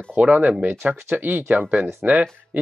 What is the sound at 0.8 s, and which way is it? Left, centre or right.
Speech, right.